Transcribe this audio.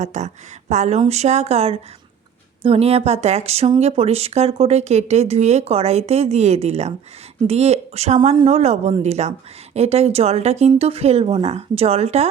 পালং শাক আর ধনিয়া পাতা একসঙ্গে পরিষ্কার করে কেটে ধুয়ে কড়াইতে দিয়ে দিলাম। দিয়ে সামান্য লবণ দিলাম। এটা জলটা কিন্তু ফেলবো না, জলটা।